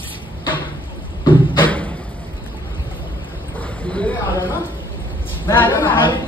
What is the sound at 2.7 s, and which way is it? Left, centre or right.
Vehicle, centre.